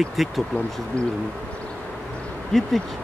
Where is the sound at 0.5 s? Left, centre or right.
Centre.